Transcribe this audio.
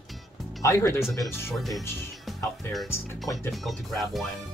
I heard there's a bit of shortage out there. It's quite difficult to grab one.